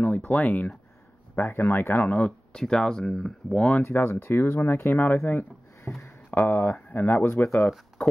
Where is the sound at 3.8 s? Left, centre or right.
Left.